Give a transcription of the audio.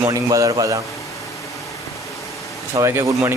Morning বলার পালা। সবাইকে গুড মর্নিং।